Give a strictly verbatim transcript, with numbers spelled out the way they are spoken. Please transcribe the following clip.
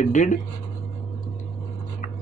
Did.